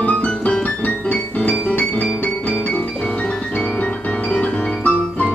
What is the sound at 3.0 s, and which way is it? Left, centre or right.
Piano, left.